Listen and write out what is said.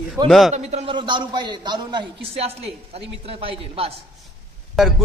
कोण म्हणतं मित्रांबरोबर दारू पाहिजे? दारू नाही, किस्से असले तरी मित्र पाहिजे बस.